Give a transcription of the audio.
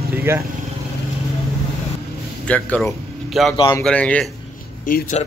ठीक है, चेक करो क्या काम करेंगे। ईद सर।